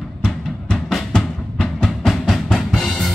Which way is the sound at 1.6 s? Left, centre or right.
Centre.